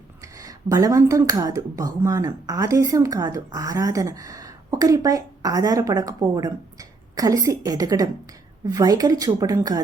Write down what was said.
బలవంతం కాదు, బహుమానం. ఆదేశం కాదు, ఆరాధన. ఒకరిపై ఆధారపడకపోవడం, కలిసి ఎదగడం. వైఖరి చూపడం కాదు.